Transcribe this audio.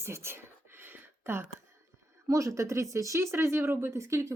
Так, можете 36 разів робити, скільки.